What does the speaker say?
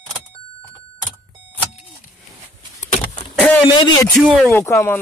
Hey, maybe a tour will come on.